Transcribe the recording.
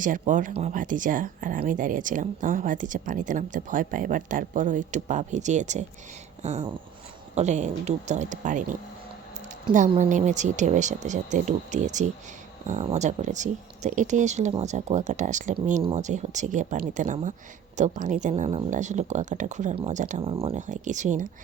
যাওয়ার পর আমার ভাতিজা আর আমি দাঁড়িয়েছিলাম। তো আমার ভাতিজা পানিতে নামতে ভয় পায়, এবার তারপরও একটু পা ভিজিয়েছে, ওরে ডুব দেওয়া হয়তো পারিনি। তা আমরা নেমেছি, ঢেউয়ের সাথে সাথে ডুব দিয়েছি, মজা করেছি। তো এটাই আসলে মজা, কুয়াকাটা আসলে মেইন মজাই হচ্ছে গিয়ে পানিতে নামা। তো পানিতে না নামলে আসলে কুয়াকাটা ঘোরার মজাটা আমার মনে হয় কিছুই না।